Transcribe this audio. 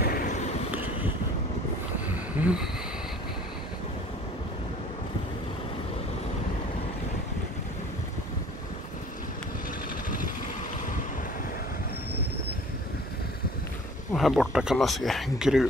Och här borta kan man se